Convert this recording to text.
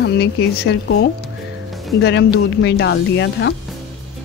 हमने केसर को गर्म दूध में डाल दिया था।